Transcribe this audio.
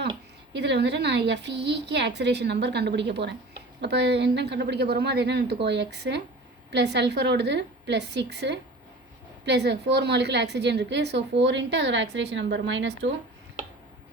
இதில் வந்துட்டு நான் எஃப்இக்கு ஆக்சிடேஷன் நம்பர் கண்டுபிடிக்க போகிறேன். அப்போ என்ன கண்டுபிடிக்க போகிறோமோ அது என்ன எடுத்துக்கோ, x plus சல்ஃபரோடது +6 plus 4 molecule oxygen இருக்குது. ஸோ 4 இன்ட்டு அதோட ஆக்சிடேஷன் நம்பர் -2.